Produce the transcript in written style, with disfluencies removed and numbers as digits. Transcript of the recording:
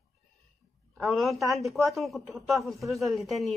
أو لو انت عندك وقت ممكن تحطها في الفريزر لتاني.